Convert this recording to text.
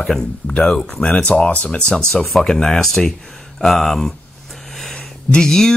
Fucking dope, man. It's awesome. It sounds so fucking nasty. Do you